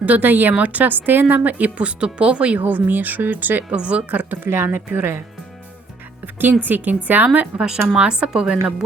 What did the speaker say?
Додаємо частинами і поступово його вмішуючи в картопляне пюре. В кінці кінцями ваша маса повинна бути.